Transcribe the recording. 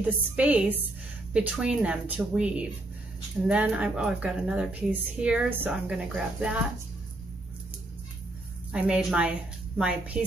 The space between them to weave. And then I've got another piece here, so I'm gonna grab that. I made my piece.